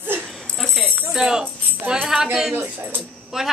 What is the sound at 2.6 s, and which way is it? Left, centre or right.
Speech, right.